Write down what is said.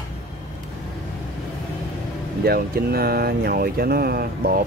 Giờ mình Chinh nhồi cho nó bột.